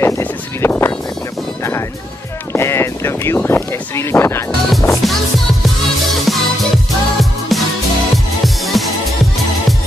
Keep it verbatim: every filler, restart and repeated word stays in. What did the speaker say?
And this is really perfect na puntahan. And the view is really panalo.